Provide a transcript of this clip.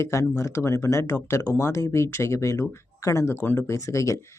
கண் மருத்துவ நிபுணர் டாக்டர் உமாதேவி ஜெயவேலு கலந்து கொண்டு பேசுகையில்,